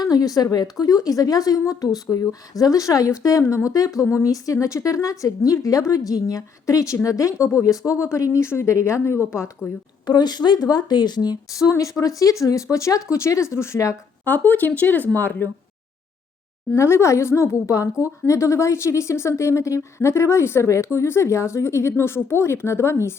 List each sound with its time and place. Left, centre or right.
0.0 s a woman's voice: left
10.1 s speech: left
11.5 s a woman's voice: left
14.3 s speech: left
16.7 s a woman's voice: left